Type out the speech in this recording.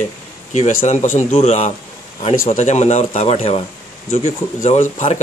की व्यसनांपासून दूर राहा आणि स्वतःच्या मनावर ताबा ठेवा, जो की खूप जवळ फार.